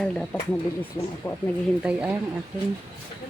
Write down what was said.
Dapat mabilis lang ako at naghihintay ang aking